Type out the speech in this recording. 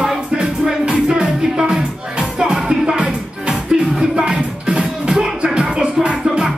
5, 10, 20, 35, 45, 55. Gunshot a bus cross the back.